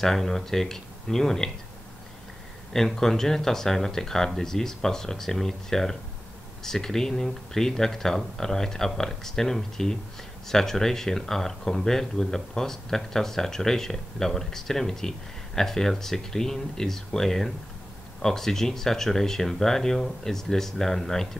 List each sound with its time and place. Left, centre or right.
0.0 s speech: centre
2.7 s speech: centre